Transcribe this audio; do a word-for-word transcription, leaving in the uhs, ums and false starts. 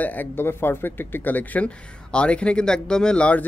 একদমই পারফেক্ট একটি কালেকশন। আর এখানে কিন্তু একদমই লার্জ।